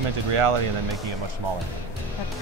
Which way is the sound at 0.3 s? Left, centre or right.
Right.